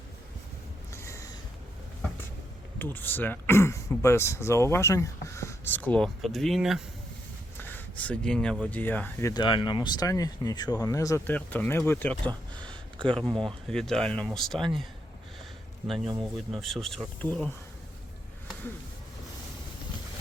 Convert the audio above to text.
Тут все без зауважень, скло подвійне, сидіння водія в ідеальному стані, нічого не затерто, не витерто, кермо в ідеальному стані, на ньому видно всю структуру.